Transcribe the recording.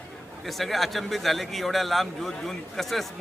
ते सगळे अचंबित झाले की एवढ्या लांब ज्योत घेऊन कसं.